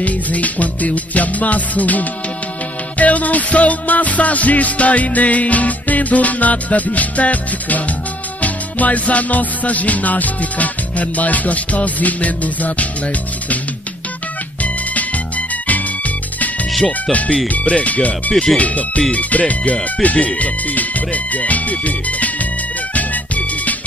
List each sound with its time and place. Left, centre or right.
0.0 s music: left
14.6 s music: left
17.5 s music: left
18.3 s speech: centre
18.6 s music: left